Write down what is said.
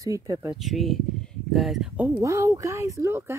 Sweet pepper tree, guys. Oh wow, guys, look, I